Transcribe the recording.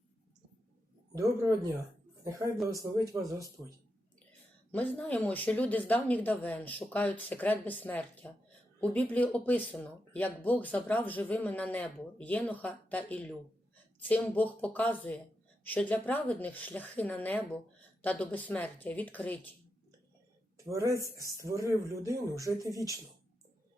Доброго дня! Нехай благословить вас Господь. Ми знаємо, що люди з давніх давен шукають секрет безсмертя. У Біблії описано, як Бог забрав живими на небо Єноха та Іллю. Цим Бог показує, що для праведних шляхи на небо та до безсмертя відкриті. Творець створив людину жити вічно.